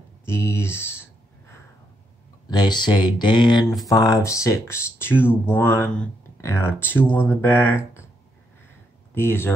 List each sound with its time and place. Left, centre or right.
0.2 s a sound: centre
2.5 s speech: centre
9.1 s speech: centre